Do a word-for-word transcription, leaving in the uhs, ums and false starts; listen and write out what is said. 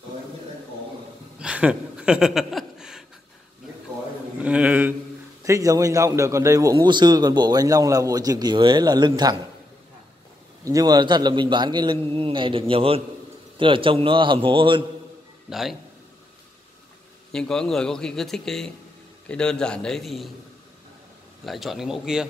Ừ. Thích giống anh Long được, còn đây bộ ngũ sư, còn bộ của anh Long là bộ Trường Kỷ Huế là lưng thẳng. Nhưng mà thật là mình bán cái lưng này được nhiều hơn, tức là trông nó hầm hố hơn. Đấy. Nhưng có người có khi cứ thích cái cái đơn giản đấy thì lại chọn cái mẫu kia.